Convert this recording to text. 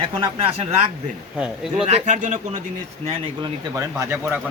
এখন আপনি আসেন রাখবেন, হ্যাঁ, এগুলোতে রাখার জন্য কোনো জিনিস নেন, এগুলো নিতে পারেন। ভাজা পোড়া।